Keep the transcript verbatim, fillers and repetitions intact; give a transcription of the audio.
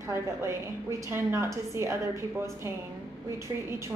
Privately. We tend not to see other people's pain. We treat each